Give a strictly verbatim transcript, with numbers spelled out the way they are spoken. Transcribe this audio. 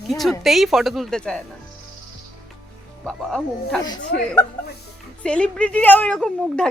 কিছুতেই ফটো তুলতে চায় না। বাবা, মুখ ঢাকছে। সেলিব্রিটিরাও এরকম মুখ ঢাকে।